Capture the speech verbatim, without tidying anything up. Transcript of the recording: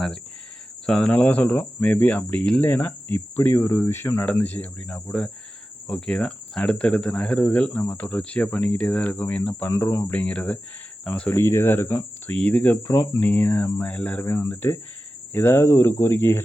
மாதிரி. ஸோ அதனால தான் சொல்கிறோம், மேபி அப்படி இல்லைன்னா இப்படி ஒரு விஷயம் நடந்துச்சு அப்படின்னா கூட ஓகே தான். அடுத்தடுத்த நகர்வுகள் நம்ம தொடர்ச்சியாக பண்ணிக்கிட்டே தான் இருக்கோம். என்ன பண்ணுறோம் அப்படிங்கிறத நம்ம சொல்லிக்கிட்டே தான் இருக்கோம். ஸோ இதுக்கப்புறம் நீ நம்ம எல்லாருமே வந்துட்டு ஏதாவது ஒரு கோரிக்கைகள்.